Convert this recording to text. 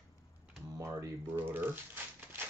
Marty Brodeur.